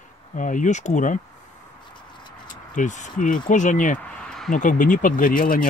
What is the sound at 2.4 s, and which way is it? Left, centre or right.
Speech, left.